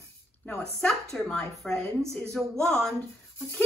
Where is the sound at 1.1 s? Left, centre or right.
Centre.